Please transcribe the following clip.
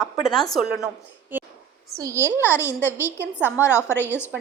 அப்படி தான் சொல்லணும். ஸோ எல்லோரும் இந்த வீக்கெண்ட் சம்மர் ஆஃபரை யூஸ் பண்ணி.